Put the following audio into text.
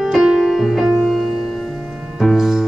(no speech)